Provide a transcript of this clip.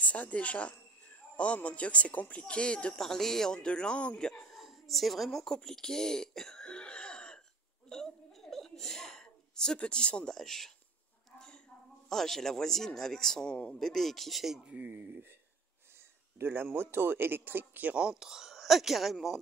Ça déjà. Oh mon Dieu, que c'est compliqué de parler en deux langues. C'est vraiment compliqué. Ce petit sondage. Ah, j'ai la voisine avec son bébé qui fait de la moto électrique qui rentre carrément.